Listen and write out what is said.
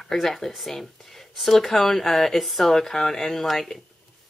are exactly the same. Silicone is silicone, and like,